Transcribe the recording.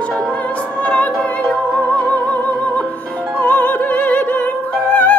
사랑해요. 어디든.